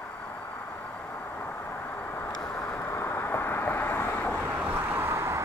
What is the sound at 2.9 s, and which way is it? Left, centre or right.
Vehicle, left.